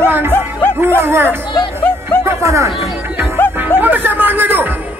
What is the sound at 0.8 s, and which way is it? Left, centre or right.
Chatter, right.